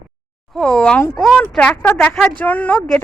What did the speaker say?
ও অঙ্কন ট্র্যাকটা দেখার জন্য গেট।